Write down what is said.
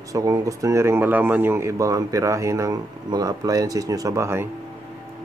So kung gusto niyo ring malaman yung ibang amperahe ng mga appliances nyo sa bahay,